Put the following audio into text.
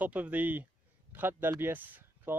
Top of the Prat d'Albiez.